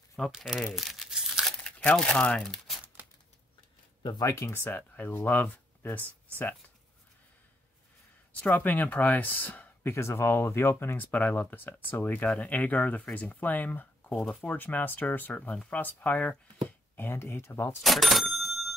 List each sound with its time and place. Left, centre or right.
0.2 s speech: centre
0.7 s tearing: centre
1.6 s speech: centre
4.3 s speech: left
4.6 s speech: left
8.3 s speech: left
9.9 s speech: left
16.9 s speech: left
17.8 s cash register: centre